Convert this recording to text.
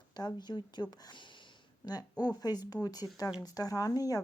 та в YouTube. У Фейсбуці та в Інстаграмі я.